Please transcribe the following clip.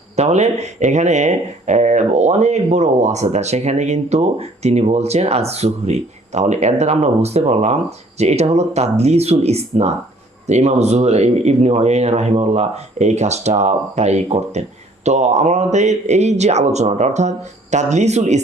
তাহলে এখানে অনেক বড় ওয়াসিতা, সেখানে কিন্তু তিনি বলছেন আজ-জুহরি। তাহলে এর দ্বারা আমরা বুঝতে পারলাম যে এটা হলো তাদলিসুল ইসনাদ। ইমাম ইবনে উয়াইনা রাহিমাহুল্লাহ এই কাজটা প্রায় করতেন। তো আমাদের এই যে আলোচনাটা, অর্থাৎ তাদলিসুল